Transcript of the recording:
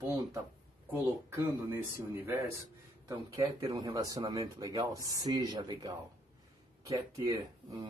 Está colocando nesse universo. Então, quer ter um relacionamento legal? Seja legal. Quer ter um